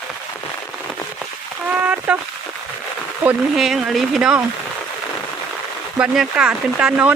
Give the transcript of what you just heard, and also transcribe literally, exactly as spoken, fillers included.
อ้าตฝนแห้งอะไรพี่น้อง บรรยากาศเป็นตานอน.